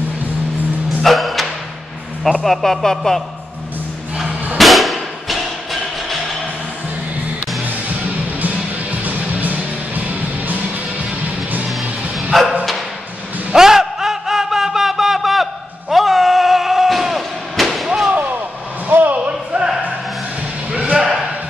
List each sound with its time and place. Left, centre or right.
1.0 s music: centre
2.4 s speech: centre
4.6 s music: centre
9.0 s music: right
12.3 s bow-wow: centre
13.5 s a sound: centre
18.9 s a sound: right
19.1 s music: right